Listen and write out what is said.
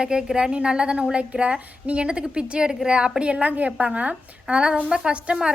கேட்குற, நீ நல்லா தானே உழைக்கிற, நீ என்னத்துக்கு பிச்சை எடுக்கிற, அப்படியெல்லாம் கேட்பாங்க. அதெல்லாம் ரொம்ப கஷ்டமாக.